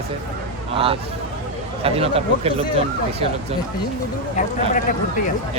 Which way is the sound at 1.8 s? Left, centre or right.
Centre.